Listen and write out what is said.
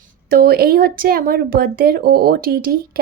তো এই হচ্ছে আমার বার্থডের OOTD।